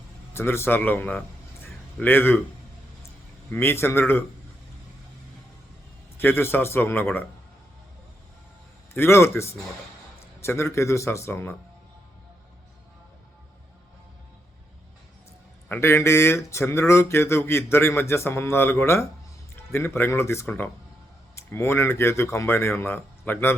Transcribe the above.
చంద్రుడు స్టార్లో ఉన్నా, లేదు మీ చంద్రుడు కేతు స్టార్స్లో ఉన్నా కూడా ఇది కూడా వర్తిస్తుంది అన్నమాట. చంద్రుడు కేతు స్టార్స్లో ఉన్నా అంటే ఏంటి, చంద్రుడు కేతువుకి ఇద్దరి మధ్య సంబంధాలు కూడా దీన్ని పరిగణలో తీసుకుంటాం. Moon and Ketu combine అయి ఉన్నా, లగ్న.